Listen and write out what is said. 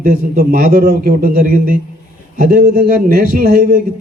ఉద్దేశంతో మాధవరావుకి ఇవ్వడం జరిగింది. అదేవిధంగా నేషనల్ హైవేకి.